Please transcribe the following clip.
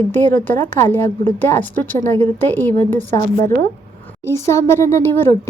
ಸಿಗದೆ ಇರೋ ಥರ ಖಾಲಿ ಆಗಿಬಿಡುತ್ತೆ. ಅಷ್ಟು ಚೆನ್ನಾಗಿರುತ್ತೆ ಈ ಒಂದು ಸಾಂಬಾರು. ಈ ಸಾಂಬಾರನ್ನು ನೀವು ರೊಟ್ಟಿ.